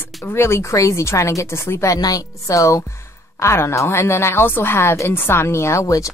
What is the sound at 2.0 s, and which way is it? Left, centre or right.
A woman's voice, left.